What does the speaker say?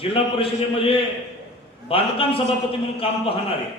जिल्हा परिषदेमध्ये बांधकाम सभापती म्हणून काम पाहणारे.